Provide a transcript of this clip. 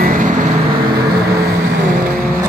(no speech)